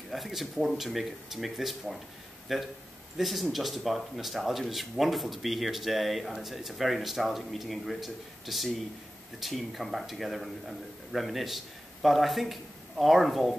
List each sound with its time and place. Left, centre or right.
0.1 s a man's voice: centre